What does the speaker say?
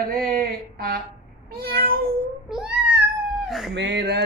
रे आ मेरा।